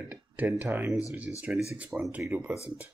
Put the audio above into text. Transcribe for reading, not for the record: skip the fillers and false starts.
10 times, which is 26.32%.